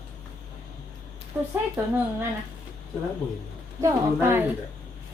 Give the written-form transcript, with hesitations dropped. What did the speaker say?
ตัวใช่ตัวหนึ่งนั่นนะ จะได้บ่เห็น เจ้าเอาไป อยู่ในนี่แหละ.